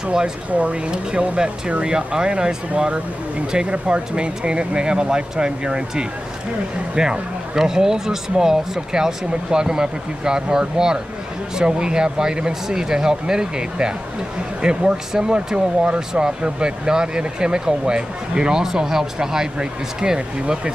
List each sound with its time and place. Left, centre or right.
0.0 s speech: right
0.5 s speech: right